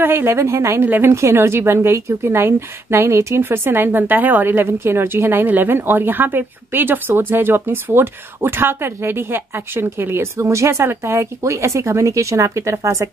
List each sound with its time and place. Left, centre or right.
0.0 s a woman's voice: right
0.8 s a woman's voice: right
1.1 s a woman's voice: right
10.3 s speech: right